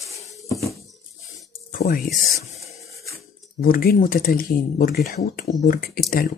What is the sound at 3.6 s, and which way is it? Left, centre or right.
Speech, left.